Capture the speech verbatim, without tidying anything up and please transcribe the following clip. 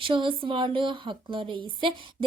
Şahıs varlığı hakları ise.